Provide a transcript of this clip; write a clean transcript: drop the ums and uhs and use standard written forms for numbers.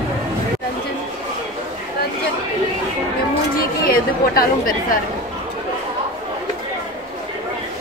ரஞ்சன் ரஞ்சன், என் மூஞ்சிக்கு எது போட்டாலும் பெருசா இருக்கு.